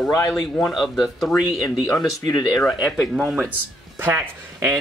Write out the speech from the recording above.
O'Reilly, one of the three in the Undisputed Era Epic Moments pack. And